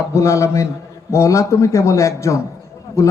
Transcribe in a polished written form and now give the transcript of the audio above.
রাব্বুল আলামিন, মওলা তুমি কেবল একজন।